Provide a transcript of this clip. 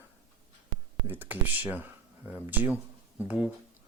Від кліща бджіл був.